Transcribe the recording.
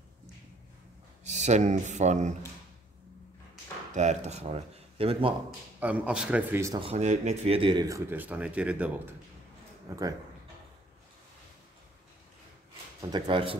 Sin van 30 grade. Jy moet maar afskryf, Ries, dan gaan jy net weer deur hierdie goeders, dan het jy dit dubbel. OK. Want ek werk so.